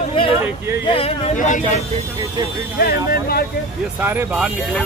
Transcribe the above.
ये देखिए, ये 4 फीट 6-6 फीट ये सारे बाहर निकले।